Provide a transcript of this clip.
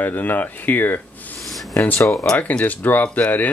And not here. And so I can just drop that in.